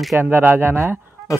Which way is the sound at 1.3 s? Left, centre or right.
Left.